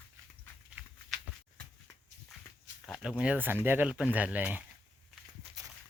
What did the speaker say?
कालोख म्हणजे आता संध्याकाळ पण झालं आहे.